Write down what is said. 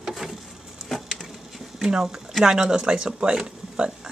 You know, I know those lights are bright, but